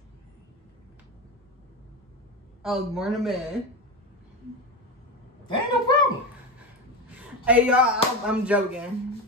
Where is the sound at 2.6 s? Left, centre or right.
Centre.